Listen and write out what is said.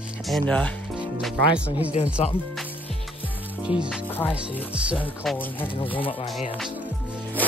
And Bryson, he's doing something. Jesus Christ, it's so cold. I'm having to warm up my hands.